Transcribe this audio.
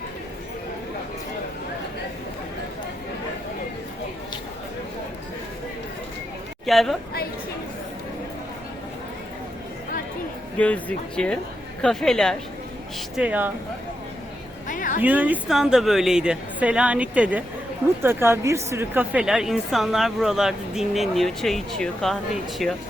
Gel bak. Gözlükçü, kafeler. İşte ya. Yunanistan da böyleydi. Selanik'te de mutlaka bir sürü kafeler, insanlar buralarda dinleniyor, çay içiyor, kahve içiyor.